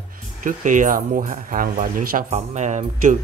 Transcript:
Trước khi mua hàng và những sản phẩm em trừ.